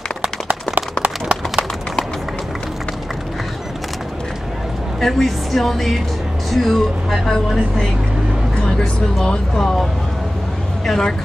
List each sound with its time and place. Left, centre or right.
1.0 s a sound: centre
5.0 s speech: centre
10.9 s speech: centre